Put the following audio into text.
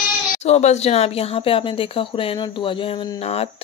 तो बस जनाब यहाँ पे आपने देखा हुरैन और दुआ जो है वो नात।